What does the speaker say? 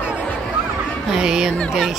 Ayan guys.